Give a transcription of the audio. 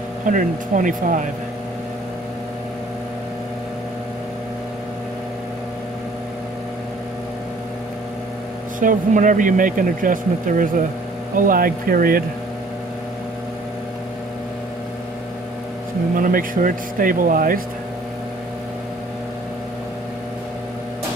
125. So from whenever you make an adjustment, there is a lag period. So we want to make sure it's stabilized.